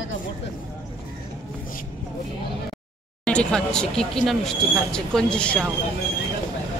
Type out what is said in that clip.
মিষ্টি খাচ্ছে, কি কি না মিষ্টি খাচ্ছে, কঞ্জি শাহ।